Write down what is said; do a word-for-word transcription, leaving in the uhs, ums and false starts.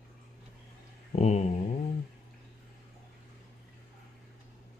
Mm.